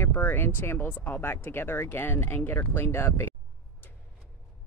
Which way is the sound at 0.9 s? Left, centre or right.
Left.